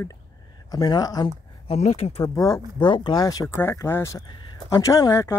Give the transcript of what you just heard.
I mean, I'm looking for broke glass or cracked glass. I'm trying to act like